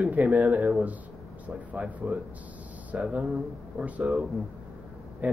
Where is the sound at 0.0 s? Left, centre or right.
Right.